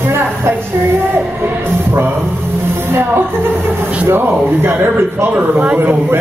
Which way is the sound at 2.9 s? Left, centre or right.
Right.